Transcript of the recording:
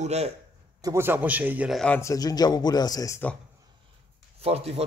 Che possiamo scegliere, anzi aggiungiamo pure la sesta. Forti.